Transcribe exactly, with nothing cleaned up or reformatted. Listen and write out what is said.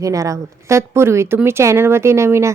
घेणार आहोत. तत्पूर्वी तुम्ही चॅनलवरती नवीन.